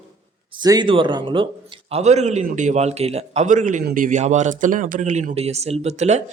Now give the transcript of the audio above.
செய்து வர்றாங்களோ அவர்களினுடைய வாழ்க்கையில், அவர்களினுடைய வியாபாரத்தில், அவர்களினுடைய செல்வத்தில்.